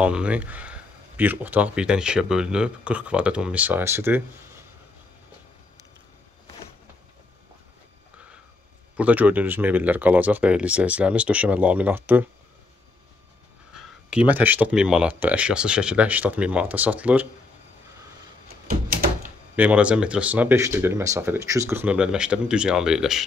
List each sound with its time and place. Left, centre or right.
0.0 s speech: centre
8.9 s speech: centre
13.7 s speech: centre
18.7 s a sound: right
19.5 s speech: centre